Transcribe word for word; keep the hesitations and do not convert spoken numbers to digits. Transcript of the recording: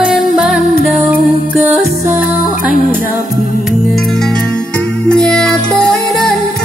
Em ban đầu cớ sao anh ngập ngừng, nhà tôi đơn.